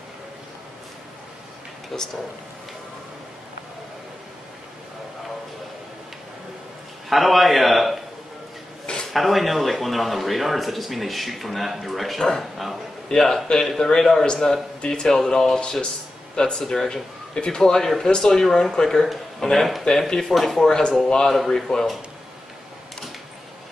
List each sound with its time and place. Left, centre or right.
1.9 s speech: centre
7.1 s a man's voice: centre
9.0 s a man's voice: centre; by 17.6 s left
17.6 s speech: centre